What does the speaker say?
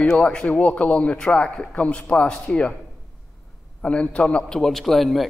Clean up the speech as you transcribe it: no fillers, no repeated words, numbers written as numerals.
You'll actually walk along the track that comes past here and then turn up towards Glen Muick.